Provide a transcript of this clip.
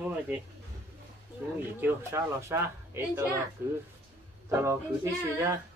Là gì chú gì kêu sao lo sao để tao lo cứ tí gì ra.